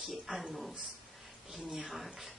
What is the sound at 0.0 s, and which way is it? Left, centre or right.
Speech, centre.